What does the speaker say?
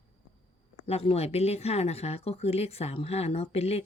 หลักหน่วยเป็นเลข5นะคะ ก็คือเลข35เนาะเป็นเลข